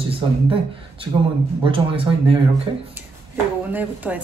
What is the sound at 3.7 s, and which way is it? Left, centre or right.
Speech, centre.